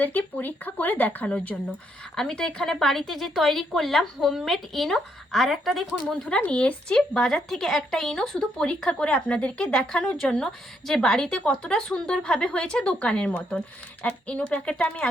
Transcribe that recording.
পরীক্ষা করে দেখানোর জন্য। আমি তো এখানে বাড়িতে যে তৈরি করলাম হোমমেড ইনো, আর একটা দেখুন বন্ধুরা নিয়ে এসেছি বাজার থেকে একটা ইনো, শুধু পরীক্ষা করে আপনাদেরকে দেখানোর জন্য যে বাড়িতে কতটা সুন্দরভাবে হয়েছে দোকানের মতন। এক ইনো প্যাকেটটা আমি